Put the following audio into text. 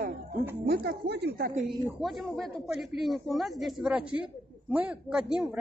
Мы как ходим, так и ходим в эту поликлинику. У нас здесь врачи. Мы к одним врачам.